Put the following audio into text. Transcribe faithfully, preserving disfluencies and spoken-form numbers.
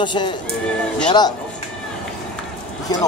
Γερά. Είχε.